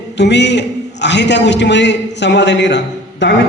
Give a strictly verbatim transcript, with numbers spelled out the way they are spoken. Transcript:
तुम्ही आहे त्या गोष्टीमध्ये समाधानी राहा. दावीद.